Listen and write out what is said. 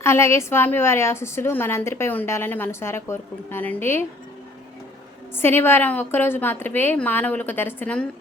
అలాగే స్వామివారి ఆశీస్సులు మనందరిపై ఉండాలని మనసారా కోరుకుంటున్నానండి. శనివారం ఒక్కరోజు మాత్రమే మానవులకు దర్శనం.